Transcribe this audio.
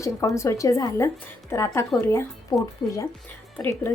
काढून स्वच्छ झालं, तर आता करूया पोटपूजा. तर इकडं.